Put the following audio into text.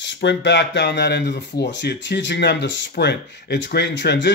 Sprint back down that end of the floor. So you're teaching them to sprint. It's great in transition.